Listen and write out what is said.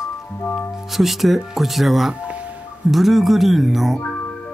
そしてこちらはブルーグリーンの。